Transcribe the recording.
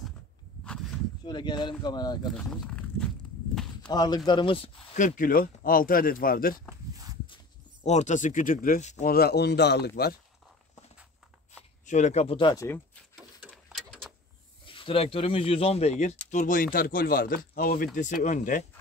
Şöyle gelelim kamera arkadaşımız. Ağırlıklarımız 40 kilo. 6 adet vardır. Ortası kütüklü. Orada onun da ağırlık var. Şöyle kaputu açayım. Traktörümüz 110 beygir. Turbo interkol vardır. Hava filtresi önde.